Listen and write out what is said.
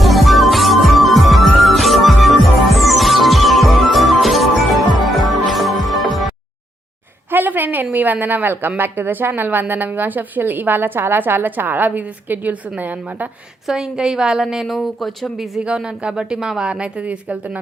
Hello friend, నేను మీ Vandana. Welcome back to the channel Vandana Vivansh official. ఇవాళ చాలా చాలా చాలా బిజీ స్కెడ్యూల్స్ ఉన్నాయన్నమాట. సో ఇంకా ఇవాళ నేను కొంచెం బిజీగా ఉన్నాను కాబట్టి మా వారిని అయితే తీసుకెళ్తున్నాను.